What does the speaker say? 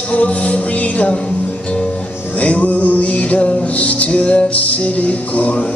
For freedom, they will lead us to that city glory.